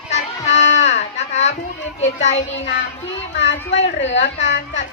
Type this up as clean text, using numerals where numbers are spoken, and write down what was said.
ศรัทธานะคะ ผู้มีจิตใจดีงามที่มาช่วยเหลือการจัด